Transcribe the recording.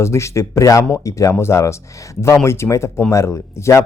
Знищити прямо і прямо зараз. Два мої тімейта померли. Я